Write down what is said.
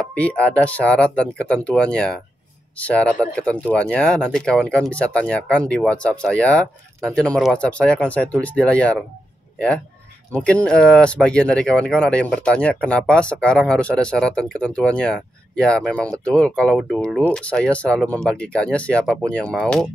Tapi ada syarat dan ketentuannya. Syarat dan ketentuannya nanti kawan-kawan bisa tanyakan di WhatsApp saya. Nanti nomor WhatsApp saya akan saya tulis di layar ya. Mungkin sebagian dari kawan-kawan ada yang bertanya kenapa sekarang harus ada syarat dan ketentuannya. Ya memang betul, kalau dulu saya selalu membagikannya siapapun yang mau.